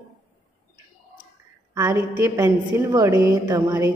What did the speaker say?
આ રીતે પેન્સિલ વડે તમારે.